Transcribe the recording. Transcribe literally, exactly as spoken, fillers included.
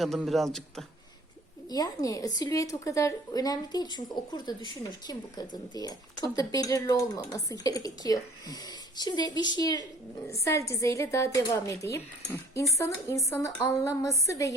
Kadın birazcık da. Yani silüet o kadar önemli değil çünkü okur da düşünür kim bu kadın diye. Çok da belirli olmaması gerekiyor. Şimdi bir şiirsel dizeyle daha devam edeyim. İnsanın insanı anlaması ve